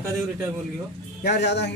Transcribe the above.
कदे टाइम बोल गयो। यार, ज्यादा।